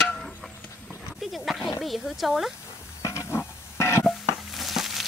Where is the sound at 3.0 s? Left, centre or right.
Left.